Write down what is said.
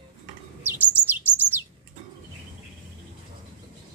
(no speech)